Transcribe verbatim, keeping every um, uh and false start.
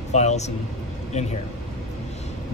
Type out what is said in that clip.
Files in, in here.